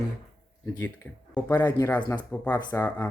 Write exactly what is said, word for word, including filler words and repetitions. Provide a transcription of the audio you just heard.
Дітки. Попередній раз у нас попався.